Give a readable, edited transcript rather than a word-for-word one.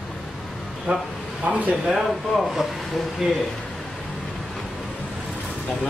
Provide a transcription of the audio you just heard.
ครับปั๊มเสร็จแล้วก็กดโอเค จาก